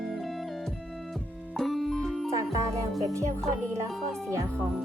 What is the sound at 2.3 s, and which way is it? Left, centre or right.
Music, right.